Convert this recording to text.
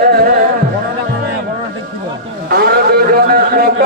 আর দুজনে।